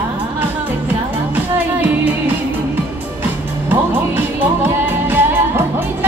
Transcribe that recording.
默承受際遇，冇月冇日也許。